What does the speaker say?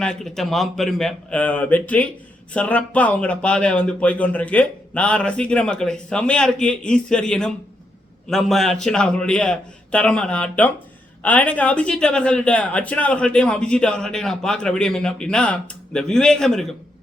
கிடைத்த மாபெரும் வெற்றி. சிறப்பாக அவங்களோட பாதை வந்து போய்கொண்டிருக்கு. நான் ரசிக்கிற மக்களை செம்மையா இருக்கு ஈஸ்வரியனும் நம்ம அர்ச்சனா அவர்களுடைய தரமான ஆட்டம். எனக்கு அபிஜித் அவர்கள்ட்ட, அர்ச்சனா அவர்கள்ட்டையும் அபிஜித் அவர்கள்ட்டையும் நான் பார்க்குற விடயம் என்ன அப்படின்னா, இந்த விவேகம் இருக்கும்.